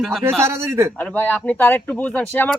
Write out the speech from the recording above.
আপনি 4000ই দেন। আরে ভাই, আপনি তার একটু বুঝান, সে আমার।